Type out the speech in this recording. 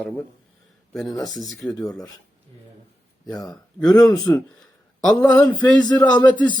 Beni nasıl zikrediyorlar. Ya görüyor musun? Allah'ın feyzi rahmeti.